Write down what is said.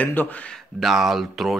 Da altro.